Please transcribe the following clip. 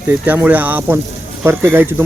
ते त्यामुळे आपण प्रत्येक गायची.